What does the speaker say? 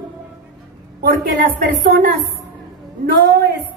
Porque las personas no están.